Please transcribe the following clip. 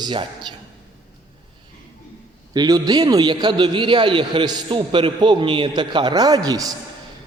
Взяття. Людину, яка довіряє Христу, переповнює така радість.